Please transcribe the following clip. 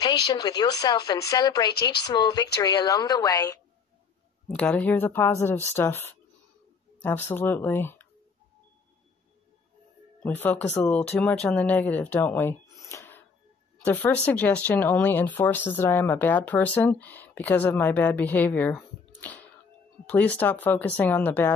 patient with yourself and celebrate each small victory along the way. Got to hear the positive stuff. Absolutely. We focus a little too much on the negative, don't we? The first suggestion only enforces that I am a bad person because of my bad behavior. Please stop focusing on the bad.